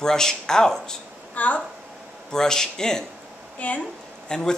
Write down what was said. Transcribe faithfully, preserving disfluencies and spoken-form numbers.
Brush out. Out. Brush in. In. And with